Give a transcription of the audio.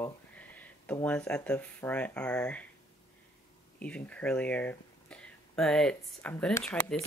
The ones at the front are even curlier, but I'm gonna try this.